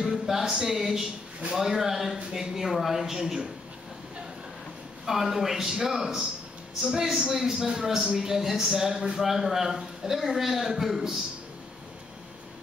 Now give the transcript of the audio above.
Booth backstage, and while you're at it, make me a rye and ginger. On the way she goes. So basically, we spent the rest of the weekend, his set, we're driving around, and then we ran out of booze.